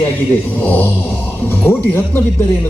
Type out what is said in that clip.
ಆಗಿದೆ. ಕೋಟಿ ರತ್ನವಿದ್ದರೇನು?